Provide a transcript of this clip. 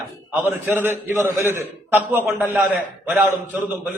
അവർ ചെറുത്, ഇവർ വലുത്. തഖ്വ കൊണ്ടല്ലാതെ ഒരാളും ചെറുതും വലുതും.